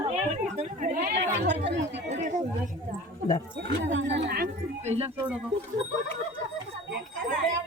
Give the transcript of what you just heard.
पहिला सोड.